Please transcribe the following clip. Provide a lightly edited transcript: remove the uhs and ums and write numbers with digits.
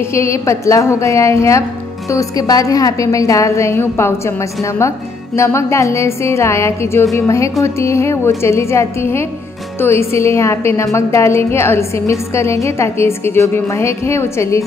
देखिए ये पतला हो गया है अब। तो उसके बाद यहाँ पे मैं डाल रही हूँ 1/4 चम्मच नमक। नमक डालने से राया की जो भी महक होती है वो चली जाती है, तो इसीलिए यहाँ पे नमक डालेंगे और इसे मिक्स करेंगे ताकि इसकी जो भी महक है वो चली।